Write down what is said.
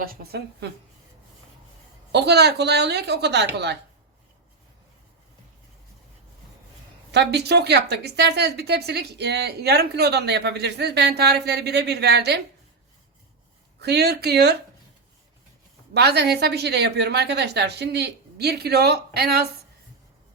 Ulaşmasın. Hı. O kadar kolay oluyor ki o kadar kolay. Tabii biz çok yaptık. İsterseniz bir tepsilik yarım kilodan da yapabilirsiniz. Ben tarifleri birebir verdim. Kıyır kıyır. Bazen hesap işi de yapıyorum arkadaşlar. Şimdi 1 kilo en az.